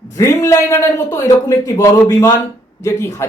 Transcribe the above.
ড্রিমলাইনারের মতো এরকম একটি বড় বিমান যেটি